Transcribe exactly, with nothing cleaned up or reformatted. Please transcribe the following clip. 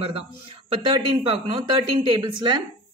தான். இப்போ தேர்ட்டீன் பார்க்கணும். தேர்ட்டீன் டேபிள்ஸில்.